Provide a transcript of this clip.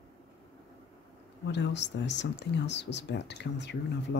What else though? Something else was about to come through and I've lost.